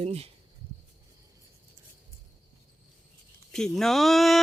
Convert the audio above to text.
พี่น้อ